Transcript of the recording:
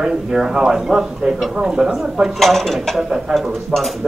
Friend here how I'd love to take her home, but I'm not quite sure I can accept that type of responsibility.